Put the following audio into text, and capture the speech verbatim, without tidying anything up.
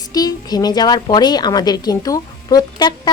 বৃষ্টি থেমে যাওয়ার পরেই আমাদের কিন্তু প্রত্যেকটা।